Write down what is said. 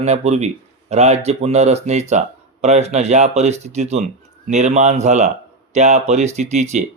करण्यापूर्वी राज्य पुनर्रचनेचा प्रश्न ज्या परिस्थितीतून निर्माण झाला त्या परिस्थितीचे.